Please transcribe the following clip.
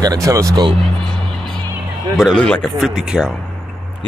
Got a telescope, but it looked like a 50 cal.